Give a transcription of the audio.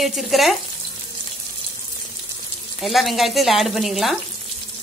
வச்சிருக்கிற எல்லா வெங்காயத்தையும் இதில் ஆட் பண்ணிடலாம்.